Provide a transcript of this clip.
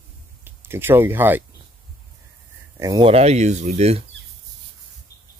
Control your height. And what I usually do,